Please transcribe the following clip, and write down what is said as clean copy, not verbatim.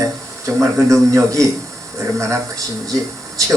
정말 그 능력이 얼마나 크신지.